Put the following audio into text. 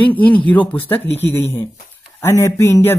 इन hero पुस्तक लिखी गई है। Unhappy India.